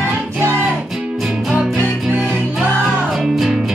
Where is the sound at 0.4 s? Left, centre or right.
Right.